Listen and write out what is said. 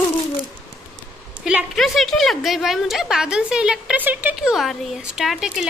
Electricity लग गई भाई मुझे। बादल से इलेक्ट्रिसिटी क्यों आ रही है? स्टैटिक।